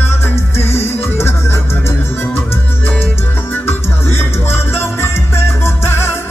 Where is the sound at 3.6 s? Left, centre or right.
Left.